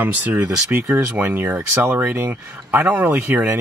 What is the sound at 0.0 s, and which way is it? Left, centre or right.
Speech, right.